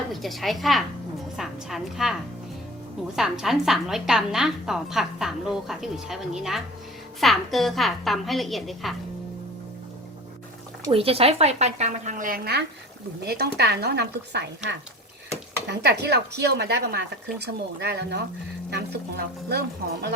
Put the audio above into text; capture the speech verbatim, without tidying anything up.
อุ๋ยจะใช้ค่ะ หมูสามชั้นค่ะ หมูสามชั้น สามร้อย กรัมนะ ต่อผัก สาม โลค่ะ ที่อุ๋ยใช้วันนี้นะสามเกลือค่ะตำให้ละเอียดเลยค่ะ อุ๋ยจะใช้ไฟปานกลางมาทางแรงนะอุ๋ยไม่ได้ต้องการเนาะน้ำซุปใสค่ะ หลังจากที่เราเคี่ยวมาได้ประมาณสักครึ่งชั่วโมงได้แล้วเนาะน้ำซุปของเราเริ่มหอมอร่อย